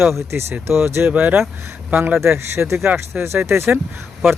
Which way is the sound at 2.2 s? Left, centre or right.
Right.